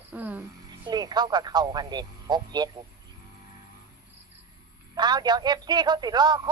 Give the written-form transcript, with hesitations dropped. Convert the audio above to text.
เลขเข้ากับเข้ากันดิ 67 เอา เดี๋ยวเอฟซีเขาสิรอค